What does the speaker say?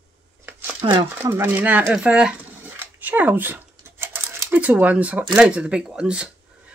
Well, I'm running out of shells. Little ones. I've got loads of the big ones.